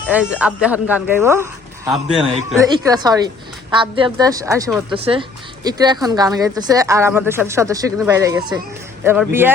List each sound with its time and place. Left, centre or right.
0.1 s speech: centre